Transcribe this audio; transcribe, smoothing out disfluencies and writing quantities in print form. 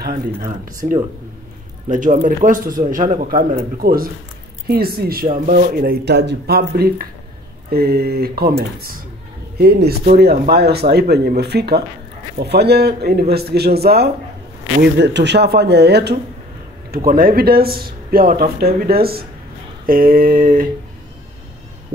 Hand in hand, si ndio? Najua amerequest tusionyeshane kwa kamera because hii si issue ambayo inahitaji public comments. Hii ni story ambayo saa hii penye imefika, wafanye investigation zao with tushafanya yetu, tuko na evidence, pia watafute evidence.